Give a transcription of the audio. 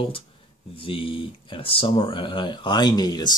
I need a